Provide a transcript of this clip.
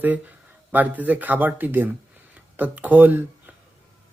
বাড়িতে যে খাবারটি দেন, অর্থাৎ খোল।